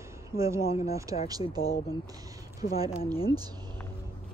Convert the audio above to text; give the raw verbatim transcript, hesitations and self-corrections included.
Live long enough to actually bulb and provide onions.